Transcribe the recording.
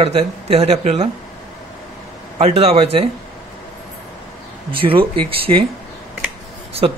काढता येईल. त्यासाठी आपल्याला अल्ट दाबायचं आहे, 0 170.